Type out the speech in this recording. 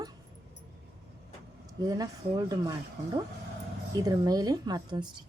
ಇದನ್ನು ಫೋಲ್ಡ್ ಮಾಡಿಕೊಂಡು ಇದ್ರ ಮೇಲೆ ಮತ್ತೊಂದು ಸ್ಟಿಚ್.